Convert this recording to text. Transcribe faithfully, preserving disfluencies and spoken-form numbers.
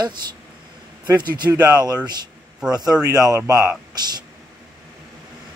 That's fifty-two dollars for a thirty dollar box.